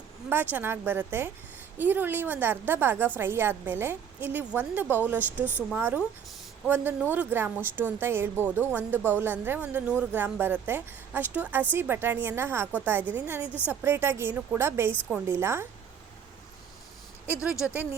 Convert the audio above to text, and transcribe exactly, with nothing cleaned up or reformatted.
ತುಂಬ ಚೆನ್ನಾಗಿ ಬರುತ್ತೆ. ಈರುಳ್ಳಿ ಒಂದು ಅರ್ಧ ಭಾಗ ಫ್ರೈ ಆದಮೇಲೆ ಇಲ್ಲಿ ಒಂದು ಬೌಲಷ್ಟು, ಸುಮಾರು ಒಂದು ನೂರು ಗ್ರಾಮಷ್ಟು ಅಂತ ಹೇಳ್ಬೋದು. ಒಂದು ಬೌಲ್ ಅಂದರೆ ಒಂದು ನೂರು ಗ್ರಾಮ್ ಬರುತ್ತೆ. ಅಷ್ಟು ಹಸಿ ಬಟಾಣಿಯನ್ನು ಹಾಕೋತಾ ಇದ್ದೀನಿ. ನಾನಿದು ಸಪ್ರೇಟಾಗಿ ಏನು ಕೂಡ ಬೇಯಿಸ್ಕೊಂಡಿಲ್ಲ. ಇದ್ರ ಜೊತೆ.